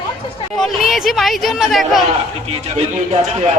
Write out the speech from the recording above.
ফল নিয়েছি মায়ের জন্য, দেখো।